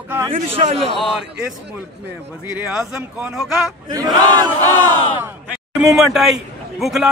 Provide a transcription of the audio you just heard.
इंशाअल्लाह। और इस मुल्क में वजीर आजम कौन होगा? इमरान खान। मूवमेंट आई वुकला।